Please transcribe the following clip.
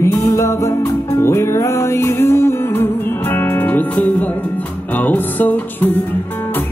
Lover, where are you? With the love oh so true.